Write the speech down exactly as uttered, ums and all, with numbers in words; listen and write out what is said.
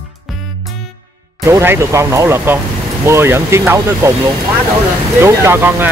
Chú thấy tụi con nỗ lực không? Mưa vẫn chiến đấu tới cùng luôn. Chú cho con.